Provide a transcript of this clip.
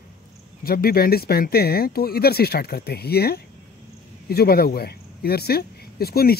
जब भी बैंडेज पहनते हैं तो इधर से स्टार्ट करते हैं। ये है, ये जो बंधा हुआ है इधर से इसको नीचे।